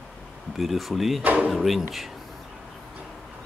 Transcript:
Beautifully arranged.